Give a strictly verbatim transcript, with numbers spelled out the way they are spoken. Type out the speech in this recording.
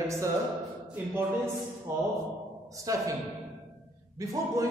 That's the importance of staffing. Before going